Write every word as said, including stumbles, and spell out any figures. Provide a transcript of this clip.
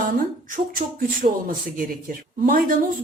Çok çok güçlü olması gerekir. Maydanoz.